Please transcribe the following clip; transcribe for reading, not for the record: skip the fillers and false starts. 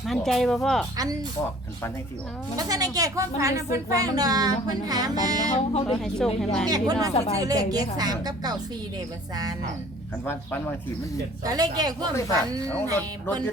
มั่นใจบ่พ่อ อัน ออกคันฟันจังซี่ออก บ่ทันได้แก้ความฝันให้เพิ่นฟังดอกเพิ่นถามมา เฮาได้ ให้โชคให้มา แม่คนว่าสิซื้อเลข73กับ94เด้ว่าซั่น คันฟันบางทีมัน ก็เลยแก้ความฝันให้เพิ่น